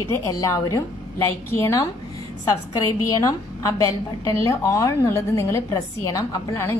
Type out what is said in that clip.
എല്ലാവരും ലൈക്ക് ചെയ്യണം, സബ്സ്ക്രൈബ് ചെയ്യണം, ആ ബെൽ ബട്ടണിൽ ഓൾ എന്നുള്ളത് നിങ്ങൾ പ്രസ് ചെയ്യണം. അപ്പോഴാണ്.